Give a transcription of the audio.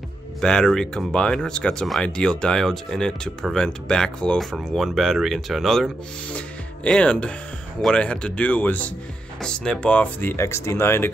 Battery combiner. It's got some ideal diodes in it to prevent backflow from one battery into another. And what I had to do was snip off the XD9